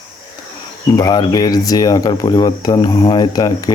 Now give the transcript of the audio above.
ভার্বের যে আকার পরিবর্তন হয় তাকে।